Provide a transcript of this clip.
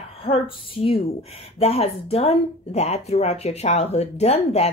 Hurts you, that has done that throughout your childhood, done that.